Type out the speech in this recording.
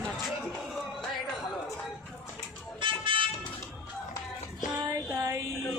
Hi guys.